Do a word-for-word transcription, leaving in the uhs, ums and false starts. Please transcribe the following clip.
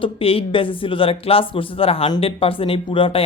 Paid ব্যাচে ছিল, যারা ক্লাস করছে, তারা হান্ড্রেড পার্সেন্ট এই পুরাটাই।